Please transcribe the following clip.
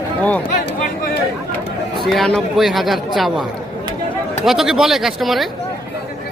ও, 96,000 চাওয়া। কত কি বলে কাস্টমারে?